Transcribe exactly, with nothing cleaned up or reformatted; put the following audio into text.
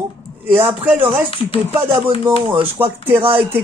Et après, le reste, tu paies pas d'abonnement. Je crois que Terra était